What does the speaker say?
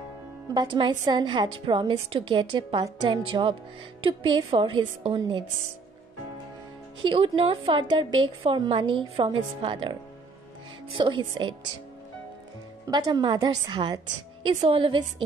But my son had promised to get a part-time job to pay for his own needs. He would not further beg for money from his father. So he said. But a mother's heart is always